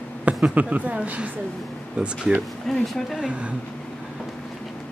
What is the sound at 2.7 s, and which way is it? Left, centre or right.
Speech, centre.